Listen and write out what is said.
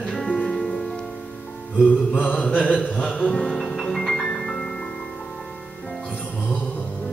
生まれた子供。